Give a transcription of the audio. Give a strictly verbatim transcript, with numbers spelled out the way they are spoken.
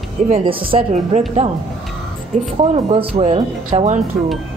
Even the society will break down. If all goes well, I want to.